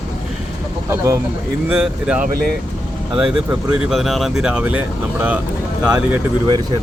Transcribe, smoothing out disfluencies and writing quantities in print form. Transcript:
അപ്പം ഇന്ന് രാവിലെ, അതായത് ഫെബ്രുവരി 16-ാം തീയതി രാവിലെ നമ്മുടെ കാലിക്കറ്റ് ഗുരുവായൂർ.